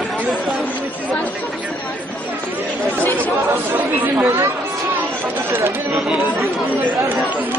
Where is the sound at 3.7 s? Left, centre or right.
Right.